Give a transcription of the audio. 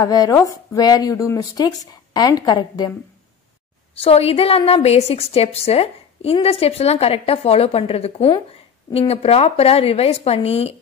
Aware of where you do mistakes and correct them. So இதெல்லாம் தான் பேசிக் steps. இந்த steps எல்லாம் கரெக்டாக ஃபாலோ பண்ணுறதுக்கும் நீங்கள் ப்ராப்பராக ரிவைஸ் பண்ணி.